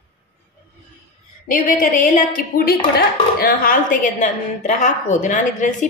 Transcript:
ನೀವು ಬೇಕಾದ್ರೆ ಏಲಕ್ಕಿ ಪುಡಿ ಕೂಡ ಹಾಲು ತೆಗೆದ ನಂತರ ಹಾಕ್ಬೋದು. ನಾನು ಇದರಲ್ಲಿ.